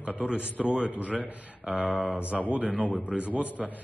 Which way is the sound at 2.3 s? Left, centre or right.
Centre.